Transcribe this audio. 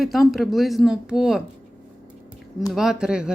Там приблизно по 2-3.